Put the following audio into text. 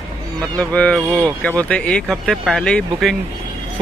मतलब वो क्या बोलते हैं, एक हफ्ते पहले ही बुकिंग।